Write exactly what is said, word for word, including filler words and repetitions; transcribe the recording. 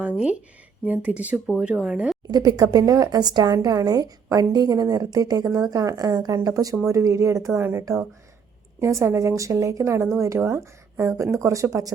വാങ്ങി ഞാൻ തിരിച്ചു പോരുവാണ്. ഇത് പിക്കപ്പിന്റെ സ്റ്റാൻഡാണ്. വണ്ടി ഇങ്ങനെ നിർത്തിയിട്ടേക്കുന്നത് കണ്ടപ്പോൾ ചുമ്മാ ഒരു വീഡിയോ എടുത്തതാണ് കേട്ടോ. ഞാൻ സെൻട്രൽ ജംഗ്ഷനിലേക്ക് നടന്നു വരുക. ഇന്ന് കുറച്ച് പച്ച.